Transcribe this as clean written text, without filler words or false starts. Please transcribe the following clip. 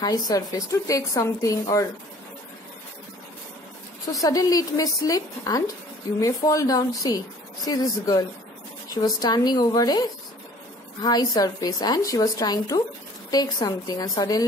High surface to take something, or so suddenly it may slip and you may fall down. See this girl. She was standing over a high surface and she was trying to take something, and suddenly